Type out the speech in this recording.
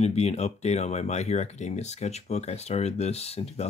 To be an update on my My Hero Academia sketchbook. I started this in